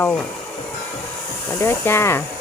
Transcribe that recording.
มาเด้อจ้า